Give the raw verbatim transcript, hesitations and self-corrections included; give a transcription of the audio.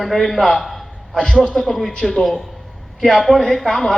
मंडळींना आश्वस्त करू इच्छितो की आपण हे काम.